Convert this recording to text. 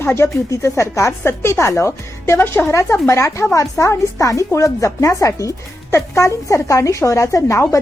भाजप युतीचं सरकार सत्तेत आलं तेव्हा शहराचा मराठा वारसा आणि स्थानिक ओळख जपण्यासाठी तत्कालीन सरकारने शहराचं नाव